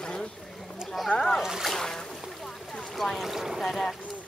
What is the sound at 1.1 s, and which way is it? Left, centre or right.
Splash, centre.